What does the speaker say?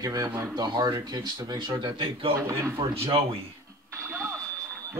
Mega Man like the harder kicks to make sure that they go in for Joey.